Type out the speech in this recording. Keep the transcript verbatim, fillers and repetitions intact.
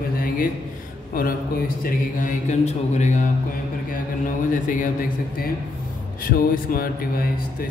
जाएंगे और आपको इस तरीके का आइकन शो करेगा। आपको यहाँ पर क्या करना होगा, जैसे कि आप देख सकते हैं show smart device, तो।